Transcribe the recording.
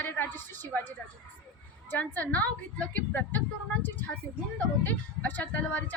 राजश्री शिवाजीराजे भोसले, ज्यांचं नाव घेतलं की प्रत्येक तरुणांची छाती रुंद होते, अशा तलवारीच्या.